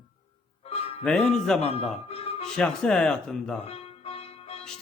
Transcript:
Və eyni zamanda şəxsi həyatında.